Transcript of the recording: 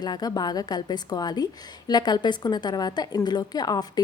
లాగా బాగా కలిపేసుకోవాలి. ఇలా కలిపేసుకున్న తర్వాత ఇందులోకి హాఫ్ టీ